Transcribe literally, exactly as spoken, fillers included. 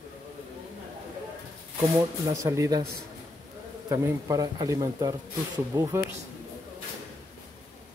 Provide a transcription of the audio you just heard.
Como las salidas también para alimentar tus subwoofers.